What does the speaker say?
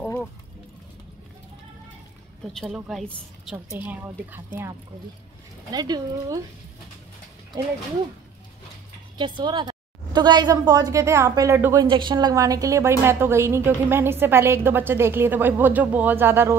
ओह तो चलो गाइस चलते हैं और दिखाते हैं आपको भी। लड्डू, ए लड्डू क्या सो रहा था? तो गाइस हम पहुंच गए थे यहाँ पे लड्डू को इंजेक्शन लगवाने के लिए। भाई मैं तो गई नहीं क्योंकि मैंने इससे पहले एक दो बच्चे देख लिए थे भाई, वो जो बहुत ज़्यादा रो